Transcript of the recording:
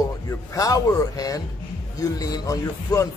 Your power hand, you lean on your front.